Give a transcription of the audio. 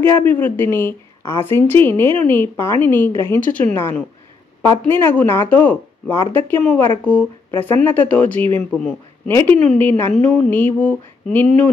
ఆరోగ్యాభివృద్ధిని ఆశించి నేను నీ పాణిని గ్రహించుచున్నాను. పత్నినగు నాతో వార్ధక్యము వరకు ప్రసన్నతతో జీవింపుము. నేటి నుండి నన్ను నీవు, నిన్ను.